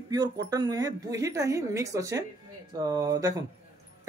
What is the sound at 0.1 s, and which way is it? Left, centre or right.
Speech, centre.